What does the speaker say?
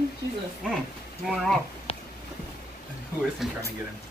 Jesus. Who is him trying to get him?